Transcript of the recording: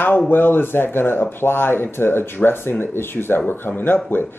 How well is that going to apply into addressing the issues that we're coming up with?